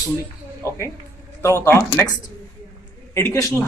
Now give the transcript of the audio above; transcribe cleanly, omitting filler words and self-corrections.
ఉంది. ఓకే, తర్వాత next educational.